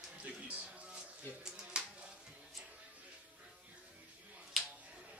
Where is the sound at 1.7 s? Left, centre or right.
Centre.